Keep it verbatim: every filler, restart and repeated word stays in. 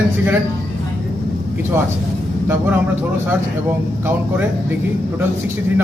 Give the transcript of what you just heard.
Cigarette কিছু আছে। তারপর আমরা থরো সার্চ এবং কাউন্ট করে দেখি total sixty three.